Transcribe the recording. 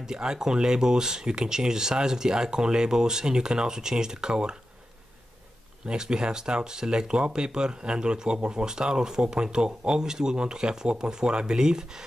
The icon labels, you can change the size of the icon labels, and you can also change the color. Next we have style to select wallpaper, Android 4.4 star or 4.0. Obviously we want to have 4.4, I believe.